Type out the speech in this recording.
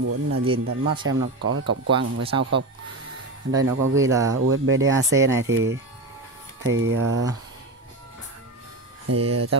Muốn là nhìn tận mắt xem nó có cái cổng quang ở phía sau không. Đây nó có ghi là USB DAC này thì chắc.